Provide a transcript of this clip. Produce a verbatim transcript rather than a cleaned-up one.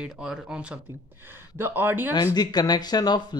Or on something. The audience And the connection of.